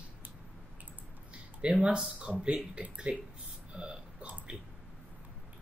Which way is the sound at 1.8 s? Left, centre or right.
Centre.